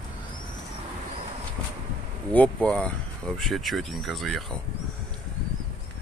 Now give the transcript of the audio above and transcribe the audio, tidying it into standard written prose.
Опа, вообще четенько заехал.